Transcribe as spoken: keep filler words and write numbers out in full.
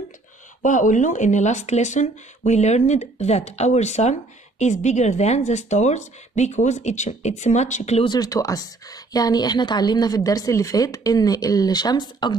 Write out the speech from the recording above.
وهقول له إن last lesson we learned that our sun is bigger than the stars because it's, it's much closer to us. يعني إحنا اتعلمنا في الدرس اللي فات إن الشمس أكبر.